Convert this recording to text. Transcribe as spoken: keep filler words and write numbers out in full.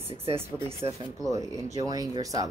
Successfully self-employed, enjoying your solitude.